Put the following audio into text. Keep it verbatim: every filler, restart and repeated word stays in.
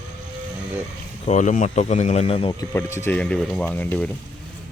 അതിന്റെ കോലും മട്ടമൊക്കെ നിങ്ങൾ തന്നെ നോക്കി പഠിച്ച് ചെയ്യേണ്ടി വരും, വാങ്ങേണ്ടി വരും.